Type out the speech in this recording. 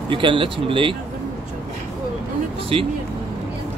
You can let him lay. See?